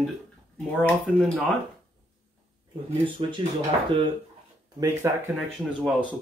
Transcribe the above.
And more often than not, with new switches, you'll have to make that connection as well. So